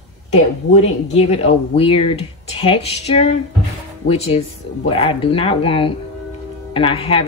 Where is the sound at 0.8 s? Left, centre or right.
Centre.